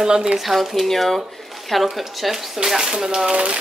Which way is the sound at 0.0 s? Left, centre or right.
Centre.